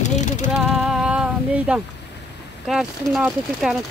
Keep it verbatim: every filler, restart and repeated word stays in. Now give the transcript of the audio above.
Neydi bura? Meydan. Karşısında Atatürk Anıtı.